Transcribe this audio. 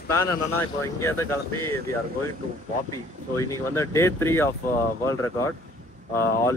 Plan என்னன்னா, இப்போ இங்கேருந்து கிளம்பி we are going to Vapi. So இன்னைக்கு வந்து day 3 of world record all.